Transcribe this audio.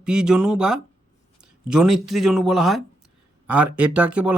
P জনু বা জনিত্রী জনু বলা হয়। আর এটাকে বলা